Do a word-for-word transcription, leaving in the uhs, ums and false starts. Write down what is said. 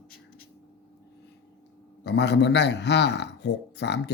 ต่อมาคำนวณได้ ห้า หก สาม